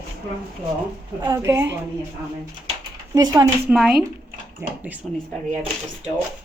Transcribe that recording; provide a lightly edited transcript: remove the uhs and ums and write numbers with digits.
Ground floor. Okay. This one is mine. This one is mine. Yeah, this one is very heavy, just up.